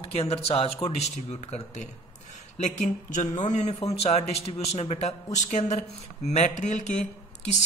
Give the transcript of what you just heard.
के अंदर चार्ज को डिस्ट्रीब्यूट करते हैं। लेकिन जो non uniform charge distribution है बेटा, उसके अंदर मटेरियल के किसी